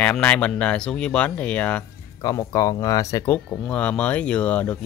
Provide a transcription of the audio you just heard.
Ngày hôm nay mình xuống dưới bến thì có một con xe cuốc cũng mới vừa được.